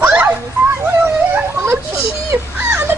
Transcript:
Она пищит!